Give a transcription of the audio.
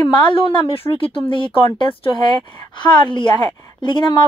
मान लो ना मिश्री कि तुमने ये कॉन्टेस्ट जो है हार लिया है, लेकिन हम।